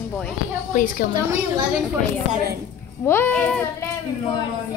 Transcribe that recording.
Boy, please kill me. It's only 11:47. What?